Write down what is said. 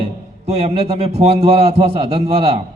તો એમને તમે ફોન દ્વારા અથવા સાધન દ્વારા.